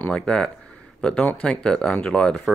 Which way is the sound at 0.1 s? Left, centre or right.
Centre.